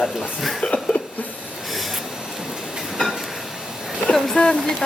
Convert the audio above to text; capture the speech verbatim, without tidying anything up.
안 좋았어요. 감사합니다.